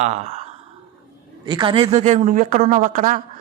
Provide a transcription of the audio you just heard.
ఇక అనేది నువ్వు ఎక్కడున్నావు అక్కడ?